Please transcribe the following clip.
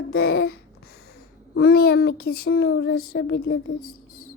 De bunu yemek için uğraşabiliriz.